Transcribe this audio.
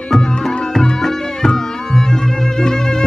(no speech)